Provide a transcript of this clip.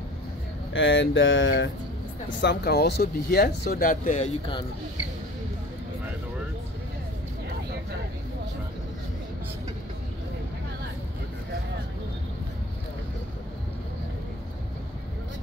And some can also be here so that you can. Am I in the words?